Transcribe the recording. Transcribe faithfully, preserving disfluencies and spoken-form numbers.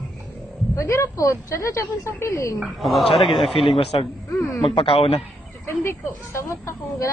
Pwede ra pod, tsada japon sa feeling. Amo tsada gid ang feeling basta Mm. magpakaon na. Depende ko, samot akong.